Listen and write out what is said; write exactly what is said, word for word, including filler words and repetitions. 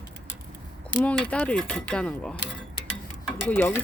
구멍이 따로 이렇게 있다는 거. 그리고 여기.